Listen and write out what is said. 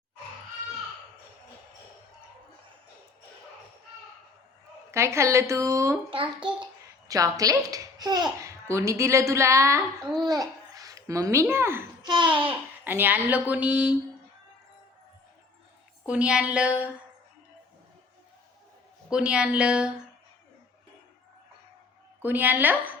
काय खाल्लं तू? चॉकलेट. कोणी दिलं तुला? मम्मी ना. आणि आणलं कोणी? कोणी आणलं? कोणी आणलं? कोणी आणलं?